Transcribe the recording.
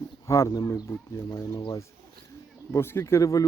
Гарне майбутнє я маю на увазі. Бо скільки революцій.